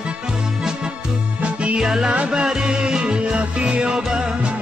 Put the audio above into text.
Y alabaré a Jehová.